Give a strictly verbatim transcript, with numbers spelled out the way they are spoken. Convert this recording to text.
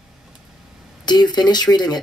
Do you finish reading it?